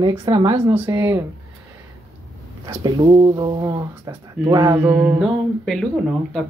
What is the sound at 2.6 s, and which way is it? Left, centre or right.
Speech, centre.